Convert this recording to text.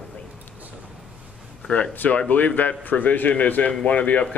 Correct. So I believe that provision is in one of the upcoming.